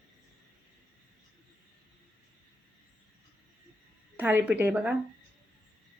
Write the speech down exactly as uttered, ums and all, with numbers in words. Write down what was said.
थालीपीठ आहे बघा.